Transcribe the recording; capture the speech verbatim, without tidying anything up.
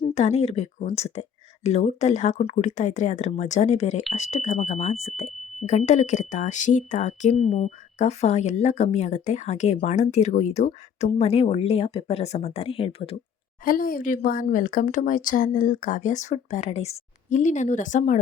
ತಿಂತಾನೆ ಇರಬೇಕು ಅನಿಸುತ್ತೆ. ಲೋಟದಲ್ಲಿ ಹಾಕೊಂಡು ಕುಡಿತಾ ಇದ್ರೆ ಅದರ ಮಜಾನೇ ಬೇರೆ, ಅಷ್ಟು ಘಮ ಘಮ ಅನಿಸುತ್ತೆ. ಗಂಟಲು ಕೆರೆತ, ಶೀತ, ಕೆಮ್ಮು, ಕಫ ಎಲ್ಲ ಕಮ್ಮಿ ಆಗುತ್ತೆ. ಹಾಗೆ ಬಾಣಂತಿಯರಿಗೂ ಇದು ತುಂಬಾ ಒಳ್ಳೆಯ ಪೆಪ್ಪರ್ ರಸಮ್ ಅಂತಲೇ ಹೇಳ್ಬೋದು. Hello everyone, welcome to my channel Kavya's Food Paradise. ಇಲ್ಲಿ ನಾನು ರಸಂ ಮಾಡೋ.